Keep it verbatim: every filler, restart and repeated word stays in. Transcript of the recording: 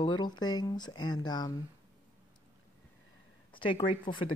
Little things, and um, stay grateful for the